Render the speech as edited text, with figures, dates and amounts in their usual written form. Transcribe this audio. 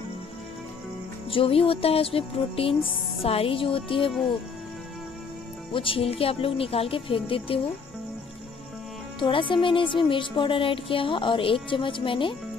जो भी होता है उसमें प्रोटीन सारी जो होती है वो छील के आप लोग निकाल के फेंक देते हो। थोड़ा सा मैंने इसमें मिर्च पाउडर ऐड किया है और 1 चम्मच मैंने।